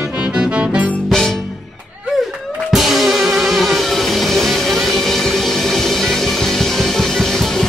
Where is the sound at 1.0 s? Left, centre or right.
Centre.